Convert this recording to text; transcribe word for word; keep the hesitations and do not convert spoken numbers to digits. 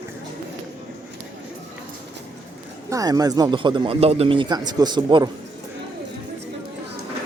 А і ми знов доходимо до Домініканського собору.